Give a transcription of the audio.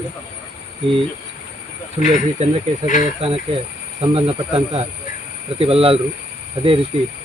ಈ ಸುಳ್ಯ ಶ್ರೀ ಚನ್ನಕೇಶವ ದೇವಸ್ಥಾನಕ್ಕೆ ಸಂಬಂಧಪಟ್ಟಂಥ ಪ್ರತಿ ಬಲ್ಲಾಳರು, ಅದೇ ರೀತಿ.